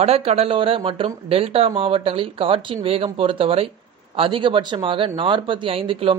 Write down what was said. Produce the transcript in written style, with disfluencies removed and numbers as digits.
வடகடலோர மற்றும் டெல்டா மாவட்டங்களில் காற்றின் வேகம் பொறுத்தவரை அதிகபட்சமாக 45 கிமீ.